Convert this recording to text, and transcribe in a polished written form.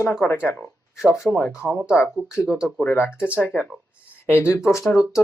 করে কেন? সবসময় ক্ষমতা কুক্ষিগত করে রাখতে চায় কেন? এই দুই প্রশ্নের উত্তর।